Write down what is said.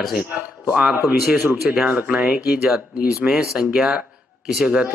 से। तो आपको विशेष रूप से ध्यान रखना है कि इसमें संज्ञा किसे कहते।